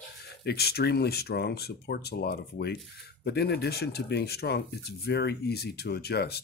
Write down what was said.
Extremely strong, supports a lot of weight, but in addition to being strong, it's very easy to adjust.